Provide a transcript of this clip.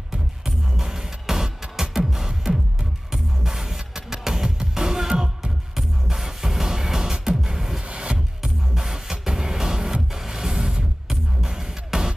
(no speech)